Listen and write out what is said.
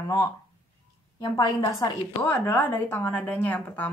Yang paling dasar itu adalah dari tangga nadanya. Yang pertama.